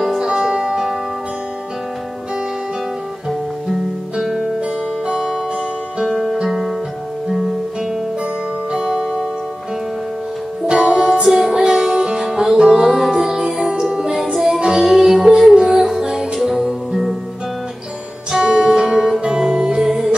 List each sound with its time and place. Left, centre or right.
0.0 s music: centre
4.2 s music: centre
6.0 s guitar: centre
6.3 s guitar: centre
8.7 s music: centre
10.7 s music: right
11.2 s music: centre
11.5 s music: centre
12.8 s music: centre
18.3 s music: centre